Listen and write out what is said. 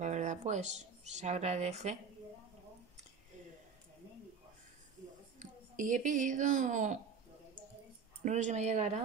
La verdad, pues se agradece. Y he pedido, no sé si me llegará.